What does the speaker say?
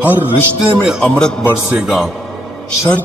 हर रिश्ते में अमृत बरसेगा। शर्त।